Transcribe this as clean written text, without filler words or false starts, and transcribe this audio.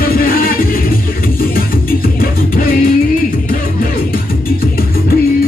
Sehat. Hei, yo, yo.